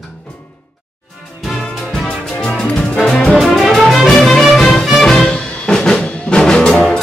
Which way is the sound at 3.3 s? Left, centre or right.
Centre.